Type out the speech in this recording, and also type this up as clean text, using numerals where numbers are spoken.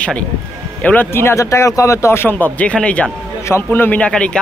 শাড়ি। এগুলো 3000 টাকার কমে তো অসম্ভব, যেখানেই যান। সম্পূর্ণ মিনাকারি।